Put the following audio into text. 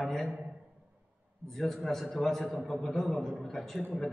W związku na sytuację tą pogodową, że było tak ciepło.